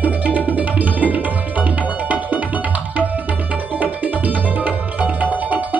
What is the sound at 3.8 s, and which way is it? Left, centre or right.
Music, right.